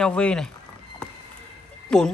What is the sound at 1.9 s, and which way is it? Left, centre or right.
Speech, centre.